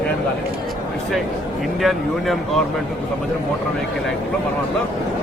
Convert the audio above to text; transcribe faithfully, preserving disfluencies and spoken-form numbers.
కాలేదు. It's Indian union government కు సంబంధించిన మోటార్ వెహికల్ యాక్ట్లో మనం అందులో.